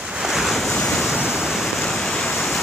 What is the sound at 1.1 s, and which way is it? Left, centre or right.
Waterfall, centre.